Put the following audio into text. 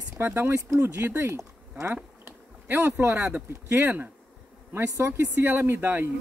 Para dar uma explodida aí, tá? É uma florada pequena, mas só que se ela me dá aí